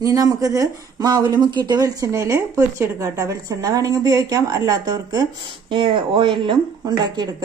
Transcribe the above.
ഇനി നമുക്കിത് മാവിൽ മുക്കിയിട്ട് വെളിച്ചെണ്ണയിൽ പൊരിച്ചെടുക്കാം കേട്ടോ. വെളിച്ചെണ്ണ വേണമെങ്കിൽ ഉപയോഗിക്കാം, അല്ലാത്തവർക്ക് ഓയിലും ഉണ്ടാക്കിയെടുക്കാം.